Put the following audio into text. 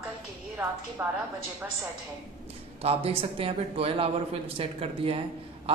कल के लिए रात के 12 बजे पर सेट है। तो आप देख सकते हैं यहाँ पे 12 आवर पे सेट कर दिया है।